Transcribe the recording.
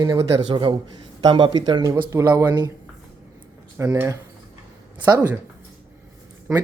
એને વધારે શોખ આવું તાંબા પિત્તળની વસ્તુ લાવવાની અને સારું છે.